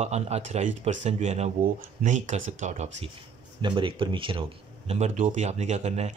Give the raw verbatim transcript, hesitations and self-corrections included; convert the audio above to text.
Unauthorised person जो है ना वो नहीं कर सकता ऑटोप्सी। नंबर एक परमिशन होगी। नंबर दो पे आपने क्या करना है?